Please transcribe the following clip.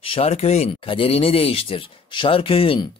Şarköy'ün kaderini değiştir. Şarköy'ün.